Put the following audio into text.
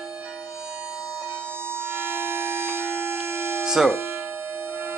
So.